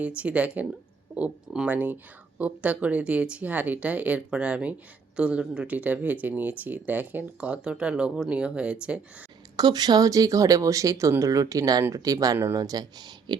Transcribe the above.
দিয়েছি, দেখেন মানে উপতা করে দিয়েছি হাঁড়িটা। এরপরে আমি তন্দুর রুটিটা ভেজে নিয়েছি। দেখেন কতটা লোভনীয় হয়েছে। খুব সহজেই ঘরে বসেই তন্দুর রুটি, নান রুটি বানানো যায়।